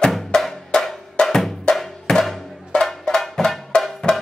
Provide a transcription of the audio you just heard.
(no speech)